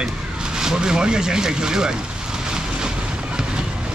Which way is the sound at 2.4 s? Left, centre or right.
Centre.